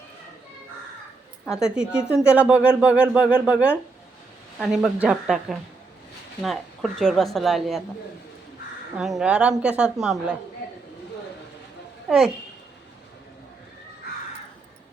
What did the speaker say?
आता ती तिथून त्याला बगल बगल बगल बगल आणि मग झाप टाका. नाही, खुर्चीवर बसायला आली आता. अंग आराम के साथ मामला है. ऐ.